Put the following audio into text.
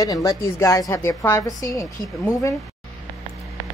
And let these guys have their privacy and keep it moving.